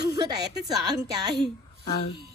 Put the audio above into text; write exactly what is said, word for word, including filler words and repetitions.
Nó đẹp cái sợ không trời. Ừ.